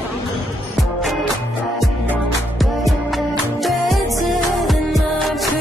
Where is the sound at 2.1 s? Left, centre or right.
Centre.